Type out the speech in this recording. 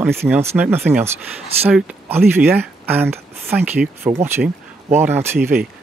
Anything else? No, nothing else. So I'll leave you there, and thank you for watching WildOwl TV.